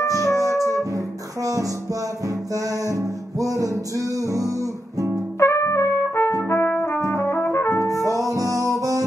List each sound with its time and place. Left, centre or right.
0.0 s music: left
0.7 s music: right
5.4 s trumpet: left
7.1 s brass instrument: left
8.2 s music: right